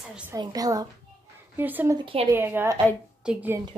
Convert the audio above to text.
Satisfying pillow. Here's some of the candy I got. I digged into.